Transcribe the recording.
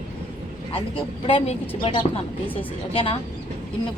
అందుకే ఇప్పుడే మీకు చూపెట్టేస్తున్నాను తీసేసి, ఓకేనా? ఇన్ని.